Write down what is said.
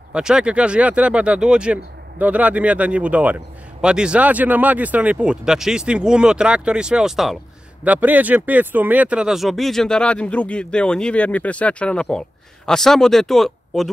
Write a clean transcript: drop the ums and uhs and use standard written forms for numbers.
Pa čeka, kaže, ja treba da dođem, da odradim jedan njivu, da orem. Pa da izađem na magistralni put, da čistim gume od traktora i sve ostalo. Da pređem 500 metra, da zaobiđem, da radim drugi deo njive jer mi je presečena na pola. A samo da je to od